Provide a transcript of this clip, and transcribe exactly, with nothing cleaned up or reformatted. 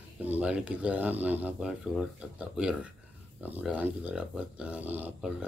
Kembali kita menghafal surat At-Takwir. Mudah-mudahan kita dapat uh, menghafal.